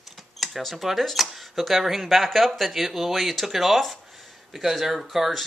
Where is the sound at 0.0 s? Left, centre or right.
Centre.